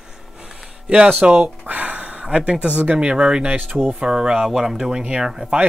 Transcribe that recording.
Yeah, so I think this is going to be a very nice tool for what I'm doing here. If I